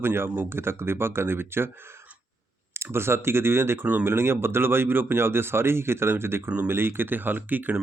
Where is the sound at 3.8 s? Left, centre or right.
Right.